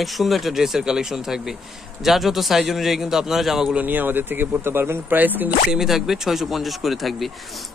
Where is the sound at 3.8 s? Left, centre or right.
Right.